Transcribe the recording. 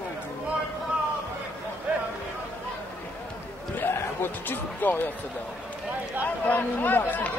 Jebote, čisto kao ja sad dao. Pa nije mu dao.